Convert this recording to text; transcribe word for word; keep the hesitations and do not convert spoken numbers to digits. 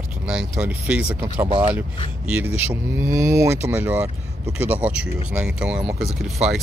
Né? Então ele fez aqui um trabalho e ele deixou muito melhor do que o da Hot Wheels, né? Então é uma coisa que ele faz.